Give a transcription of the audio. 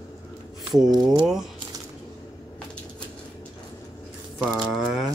4, 5.